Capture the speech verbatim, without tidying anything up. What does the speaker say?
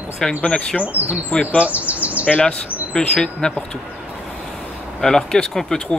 Pour faire une bonne action, vous ne pouvez pas, hélas, pêcher n'importe où. Alors qu'est-ce qu'on peut trouver?